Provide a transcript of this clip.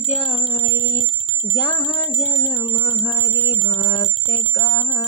जाई, जहाँ जन्म हरि भक्त।